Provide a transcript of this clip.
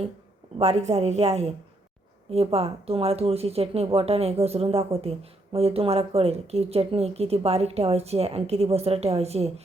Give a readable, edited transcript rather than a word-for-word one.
बारीक झालेली आहे. हे पहा, तुम्हाला थोडीशी चटणी बोटाने घसरून दाखवते, म्हणजे तुम्हाला कळेल की चटणी किती बारीक ठेवायची आहे आणि किती भसरट ठेवायची आहे.